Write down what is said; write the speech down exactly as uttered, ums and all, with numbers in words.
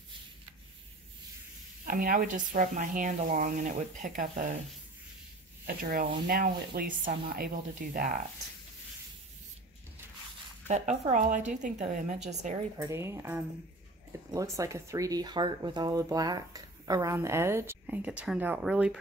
I mean, I would just rub my hand along and it would pick up a, a drill. Now at least I'm not able to do that. But overall, I do think the image is very pretty. Um, it looks like a three D heart with all the black around the edge. I think it turned out really pretty.